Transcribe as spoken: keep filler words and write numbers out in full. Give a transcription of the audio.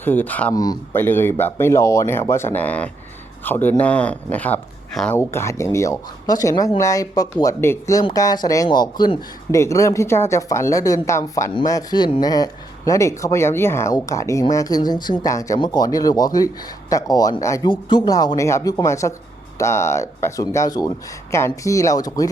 คือทำไปเลยแบบไม่รอนะครับวาสนาเขาเดินหน้านะครับ หาโอกาสอย่างเดียว เราเห็นว่าข้างในประกวดเด็กเริ่มกล้าแสดงออกขึ้น เด็กเริ่มที่จะจะฝันแล้วเดินตามฝันมากขึ้นนะฮะและเด็กเขาพยายามที่จะหาโอกาสเองมากขึ้น ซึ่งซึ่งต่างจากเมื่อก่อนที่เราบอกว่าเฮ้ยแต่ก่อนอายุยุคเรานะครับยุคประมาณสัก แปดศูนย์เก้าศูนย์การที่เราจะเฮ้ย